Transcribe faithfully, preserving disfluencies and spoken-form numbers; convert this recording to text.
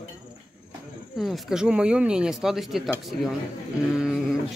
Скажу мое мнение, сладости так себе.